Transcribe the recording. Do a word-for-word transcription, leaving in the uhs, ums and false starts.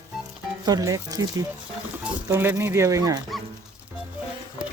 ต้นเล็กที่ดี ต้นเล็กนี่เดียวเองอ่ะ